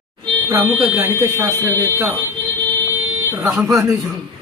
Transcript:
ప్రముఖ గణిత శాస్త్రవేత్త రామానుజం.